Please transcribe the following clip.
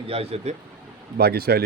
ഈ ആഴ്ചത്തെ ഭാഗ്യശാലി.